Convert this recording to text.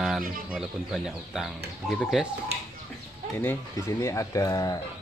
Walaupun banyak utang. Begitu, guys. Ini di sini ada.